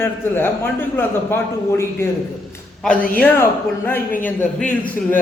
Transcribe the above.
நேரத்தில் மண்டைக்குள்ளே அந்த பாட்டு ஓடிக்கிட்டே இருக்குது. அது ஏன் அப்படின்னா, இவங்க இந்த ரீல்ஸில்.